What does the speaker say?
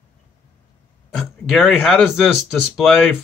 Gary, how does this display